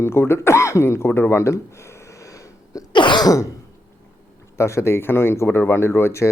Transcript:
Incubator bundle, তার সাথে এখানেও ইনকিউবেটর বান্ডেল রয়েছে।